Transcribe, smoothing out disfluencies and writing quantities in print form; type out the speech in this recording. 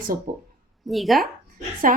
ಸೊಪ್ಪು. ಈಗ.